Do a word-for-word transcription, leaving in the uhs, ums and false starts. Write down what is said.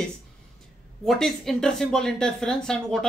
What is intersymbol interference and what